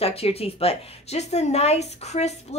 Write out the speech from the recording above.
Stuck to your teeth, but just a nice crisp